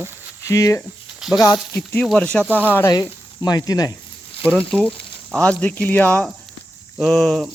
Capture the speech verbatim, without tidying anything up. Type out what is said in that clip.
ही बघा, आज किती वर्षाचा हा आड आहे माहिती नाही, परंतु आज देखील या अ,